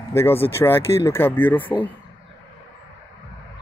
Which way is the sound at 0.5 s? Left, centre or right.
Centre.